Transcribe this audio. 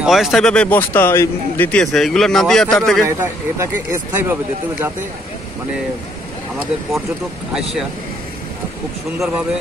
অস্থায়ীভাবে বস্তা দিতেছে, এগুলো না দিয়ে তার থেকে এটাকে স্থায়ীভাবে দিতে হবে, যাতে মানে আমাদের পর্যটক আইসা খুব সুন্দরভাবে।